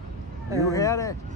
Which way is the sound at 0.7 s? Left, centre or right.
Centre.